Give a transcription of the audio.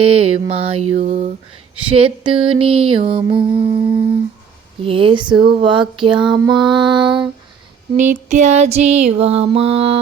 ప్రేమయు శక్తునియుము. యేసు వాక్యమా నిత్య జీవమా.